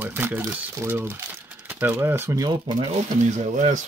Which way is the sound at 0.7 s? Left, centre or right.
Right.